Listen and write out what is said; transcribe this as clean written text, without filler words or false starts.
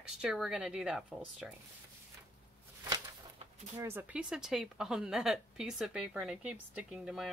Next year we're going to do that full strength. There is a piece of tape on that piece of paper and it keeps sticking to my